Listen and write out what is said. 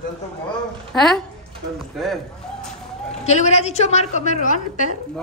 ¿Eh? ¿Qué le hubieras dicho a Marco? Me robaron el perro. No.